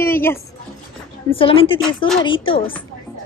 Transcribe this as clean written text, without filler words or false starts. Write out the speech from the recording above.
Bellas. Solamente 10 dolaritos.